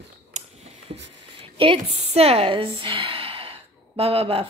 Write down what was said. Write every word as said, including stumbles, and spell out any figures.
It says, blah, blah, blah.